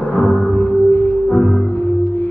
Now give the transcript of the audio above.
(no speech)